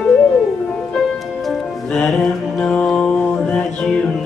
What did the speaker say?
Let him know that you.